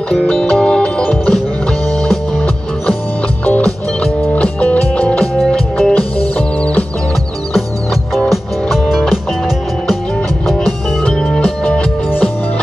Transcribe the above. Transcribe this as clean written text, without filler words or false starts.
(no speech)